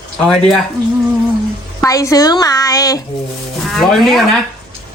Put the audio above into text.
เอาไอเดีย ไปซื้อใหม่ โอ้โหรออยู่นี่กันนะ